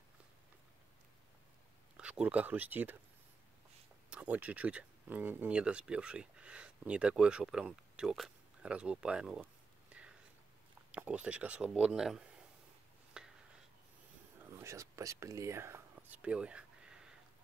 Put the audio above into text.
Шкурка хрустит. Вот чуть-чуть недоспевший. Не такой, что прям тек. Разлупаем его. Косточка свободная. Ну, сейчас поспелее. Вот спелый.